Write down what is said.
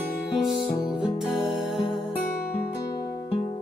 Morceau de terre.